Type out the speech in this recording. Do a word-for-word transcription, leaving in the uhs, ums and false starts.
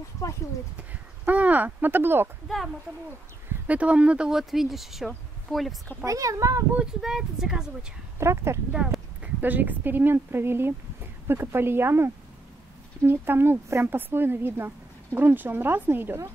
Впахивает. А, мотоблок. Да, мотоблок. Это вам надо вот, видишь, еще поле вскопать. Да нет, мама будет сюда этот заказывать. Трактор? Да. Даже эксперимент провели. Выкопали яму. Нет, там, ну, прям послойно видно. Грунт же он разный идет. Ну.